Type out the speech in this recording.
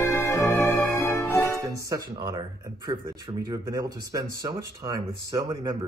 It's been such an honor and privilege for me to have been able to spend so much time with so many members.